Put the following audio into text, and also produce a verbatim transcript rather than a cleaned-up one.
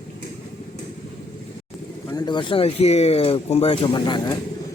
பன்னெண்டு வருஷம் கழிச்சு கும்பாபிஷேகம் பண்ணுறாங்க.